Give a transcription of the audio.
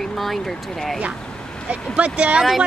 Reminder today. Yeah. But the other one.